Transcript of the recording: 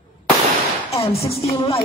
M16.